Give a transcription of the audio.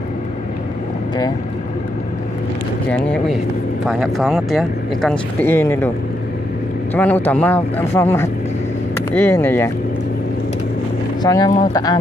Oke. Ini wih, banyak banget ya ikan seperti ini loh. Cuman udah maaf ini ya. Soalnya mau tak